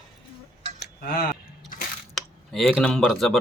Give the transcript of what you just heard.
हाँ। एक नंबर जबरदस्त।